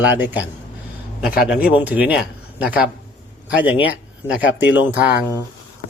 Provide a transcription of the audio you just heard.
ระด้วยกัน นะครับ อย่างที่ผมถือเนี่ยนะครับ ถ้าอย่างเงี้ยนะครับ ตีลงทาง